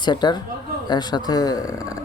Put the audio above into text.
সেটার এর সাথে।